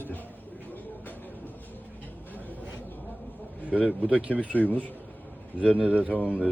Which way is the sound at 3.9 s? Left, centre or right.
Right.